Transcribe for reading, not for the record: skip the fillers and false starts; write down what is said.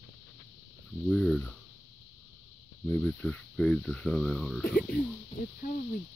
It's weird. Maybe it just fades the sun out or something. It's probably.